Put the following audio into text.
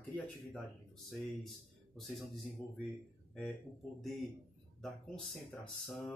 Criatividade de vocês, vocês vão desenvolver o poder da concentração.